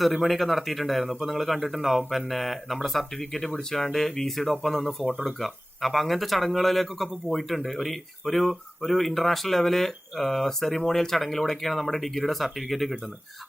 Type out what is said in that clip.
സെറിമണിയൊക്കെ നടത്തിയിട്ടുണ്ടായിരുന്നു. ഇപ്പോൾ നിങ്ങൾ കണ്ടിട്ടുണ്ടാവും, പിന്നെ നമ്മുടെ സർട്ടിഫിക്കറ്റ് പിടിച്ചുകൊണ്ട് VCയുടെ ഒപ്പം നിന്ന് ഫോട്ടോ എടുക്കുക. അപ്പോൾ അങ്ങനത്തെ ചടങ്ങുകളിലേക്കൊക്കെ ഇപ്പോൾ പോയിട്ടുണ്ട്. ഒരു ഒരു ഒരു international level ceremonial ചടങ്ങിലൂടെയൊക്കെയാണ് നമ്മുടെ ഡിഗ്രിയുടെ സർട്ടിഫിക്കറ്റ് കിട്ടുന്നത്.